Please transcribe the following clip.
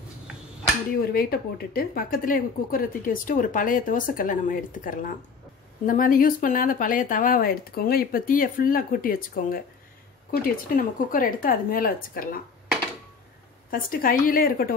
முடி ஒரு வெயிட்டை போட்டுட்டு பக்கத்துலேயே குக்கரை தூக்கி வச்சுட்டு ஒரு பழைய தோசைக்கல்லை நம்ம எடுத்துக்கிறலாம். இந்த மாதிரி யூஸ் பண்ணாத பழைய தவாவை எடுத்துக்கோங்க. இப்போ தீயை ஃபுல்லாக கூட்டி வச்சுக்கோங்க. கூட்டி வச்சுட்டு நம்ம குக்கரை எடுத்து அது மேலே வச்சுக்கிறலாம். ஃபஸ்ட்டு கையிலே இருக்கட்டும்.